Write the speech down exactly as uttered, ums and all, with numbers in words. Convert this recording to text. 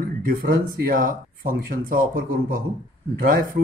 Difference या फंक्शनचा वापर करून पाहू. Dry fruit.